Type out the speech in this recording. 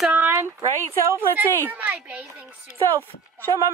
On, right, Soph? Let's see. For my bathing suit. Soph, show Mom.